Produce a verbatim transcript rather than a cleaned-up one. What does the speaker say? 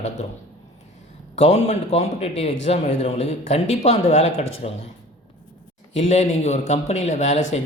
நடத்துகிறோம். Government competitive exam எழுதுகிறவங்களுக்கு கண்டிப்பாக அந்த வேலை கிடச்சிருங்க. இல்லை, நீங்கள் ஒரு கம்பெனியில் வேலை செஞ்சு.